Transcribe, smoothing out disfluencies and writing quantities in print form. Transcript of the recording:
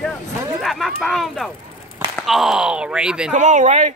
You got my phone though. Oh, Raven. Come on, Ray.